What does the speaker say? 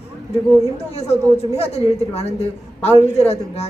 그리고 임동에서도 좀 해야 될 일들이 많은데 마을 의제라든가.